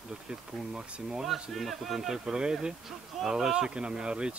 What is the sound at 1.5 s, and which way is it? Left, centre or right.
Speech, centre.